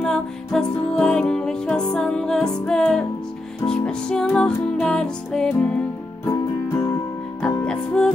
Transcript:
Dass du eigentlich was anderes willst. Ich wünsch dir noch ein geiles Leben. Ab jetzt wird